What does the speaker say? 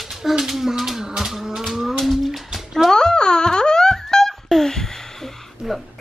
Mom. Mom. Look.